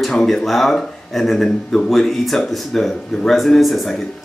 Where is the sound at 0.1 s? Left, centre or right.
Centre.